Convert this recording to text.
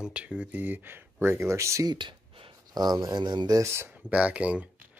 Onto the regular seat, and then this backing.